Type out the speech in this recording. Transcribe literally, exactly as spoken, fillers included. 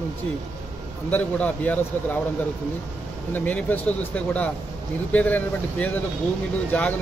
నుంచి అందరూ కూడా బీఆర్ఎస్లోకి రావడం జరుగుతుంది. నిన్న మేనిఫెస్టో చూస్తే కూడా నిరుపేదలైనటువంటి పేదలు భూములు జాగలు.